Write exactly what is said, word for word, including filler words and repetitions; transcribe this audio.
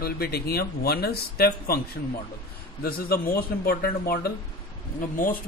We'll be taking up. One is step function model. This is the most important model, most.